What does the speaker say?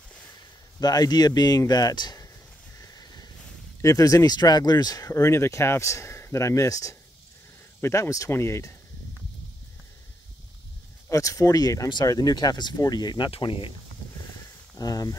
The idea being that if there's any stragglers or any other calves that I missed, wait, that was 28. Oh, it's 48. I'm sorry, the new calf is 48, not 28.